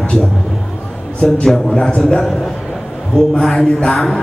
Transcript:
Trường. Sân trường còn đang sân đất. Hôm 28.